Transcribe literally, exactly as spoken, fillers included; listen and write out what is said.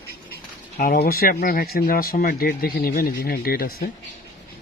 আর অবশ্যই আপনার ভ্যাকসিন দেওয়ার সময় ডেট দেখে নেবেন, যেখানে ডেট আছে।